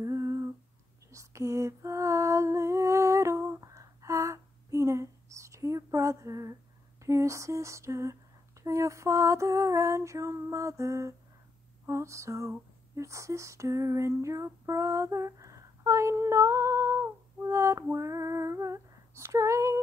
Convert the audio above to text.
Just give a little happiness to your brother, to your sister, to your father and your mother. Also your sister and your brother. I know that we're a stranger.